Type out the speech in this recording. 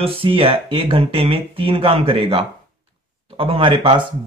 जो सी है 1 घंटे में 3 काम करेगा। तो अब हमारे पास।